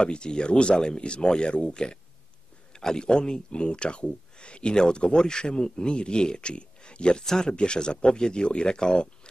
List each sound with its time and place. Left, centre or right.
0.0 s speech: left